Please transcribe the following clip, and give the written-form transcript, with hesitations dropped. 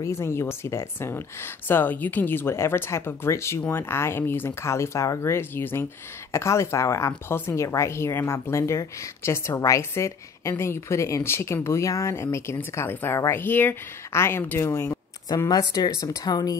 Reason you will see that soon. So you can use whatever type of grits you want. I am using cauliflower grits, using a cauliflower. I'm pulsing it right here in my blender just to rice it. And then you put it in chicken bouillon and make it into cauliflower. Right here, I am doing some mustard, some Tony.